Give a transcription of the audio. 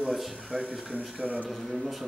Харківська міська рада звернувся.